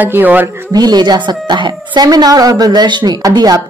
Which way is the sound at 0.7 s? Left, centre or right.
Right.